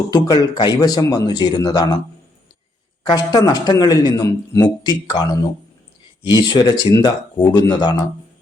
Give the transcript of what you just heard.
സ്വത്തുക്കൾ കൈവശം വന്നു ചേരുന്നതാണ്. കഷ്ടനഷ്ടങ്ങളിൽ നിന്നും മുക്തി കാണുന്നു. ഈശ്വര ചിന്ത കൂടുന്നതാണ്.